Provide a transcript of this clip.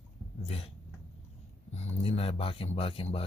Vɛ. Ni na barking, barking, barking.